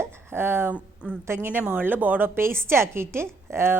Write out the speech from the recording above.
തെങ്ങിന്റെ മുകളിൽ ബോർഡോ പേസ്റ്റ് ആക്കിയിട്ട്.